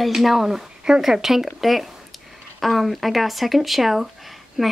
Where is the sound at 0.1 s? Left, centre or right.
Centre.